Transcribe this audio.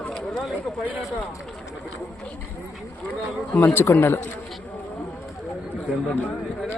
మంచు కొండలు.